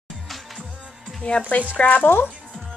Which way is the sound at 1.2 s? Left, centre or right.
Left.